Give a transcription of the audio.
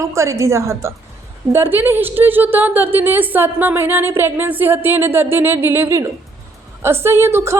કરી દીધા હતા. દર્દીની હિસ્ટ્રી જોતા દર્દીને સાતમા મહિનાની પ્રેગ્નન્સી હતી અને દર્દીને ડિલિવરીનો અસહ્ય દુખાવો.